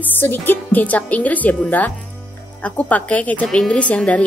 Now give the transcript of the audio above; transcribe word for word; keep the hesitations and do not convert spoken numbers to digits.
Sedikit kecap Inggris ya Bunda. Aku pakai kecap Inggris yang dari